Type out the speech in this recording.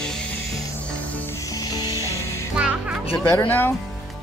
Is it better now?